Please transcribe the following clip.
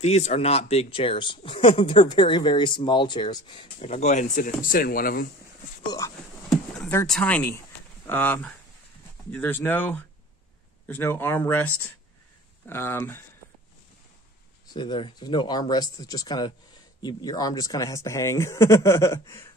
These are not big chairs. They're very, very small chairs. In fact, I'll go ahead and sit in one of them. Ugh. They're tiny. There's no armrest. See there, there's no armrest. It's just kind of, your arm just kind of has to hang.